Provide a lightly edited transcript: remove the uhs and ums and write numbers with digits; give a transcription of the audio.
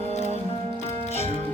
주.